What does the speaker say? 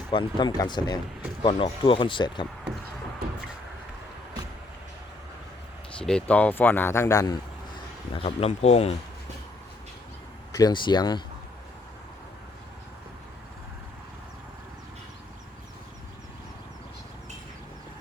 ก่อนทำการแสดงก่อนออกทัวร์คอนเสิร์ตครับ สิได้ต่อฟ้อหนาทางด้าน นะครับลำโพง เครื่องเสียง